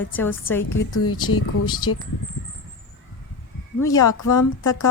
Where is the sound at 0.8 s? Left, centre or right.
Left.